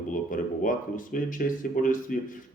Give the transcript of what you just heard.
Було перебувати у своїй честі божестві.